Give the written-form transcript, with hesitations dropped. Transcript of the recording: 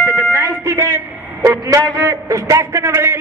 17-ти ден отново оставка на Валери.